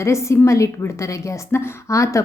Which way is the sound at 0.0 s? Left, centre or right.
Left.